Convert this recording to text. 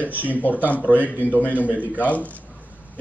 Și important proiect din domeniul medical.